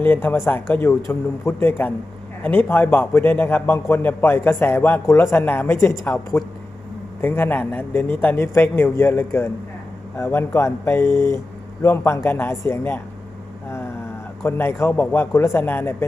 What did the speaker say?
เรียนธรรมศาสตร์ก็อยู่ชุมนุมพุทธด้วยกัน อันนี้พลอยบอกไปด้วยนะครับ บางคนเนี่ยปล่อยกระแสว่าคุณรสนาไม่ใช่ชาวพุทธ ถึงขนาดนั้น เดี๋ยวนี้ตอนนี้ fake news เยอะเหลือเกิน วันก่อนไป ร่วมฟังการหาเสียงเนี่ย คนในเขาบอกว่าคุณรสนาเนี่ยเป็น